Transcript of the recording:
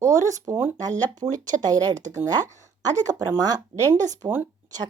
ஒரு ஸ்பூன் நல்ல புளிச்ச தயிரை எடுத்துக்கோங்க. அதுக்கப்புறமா 2 ஸ்பூன்.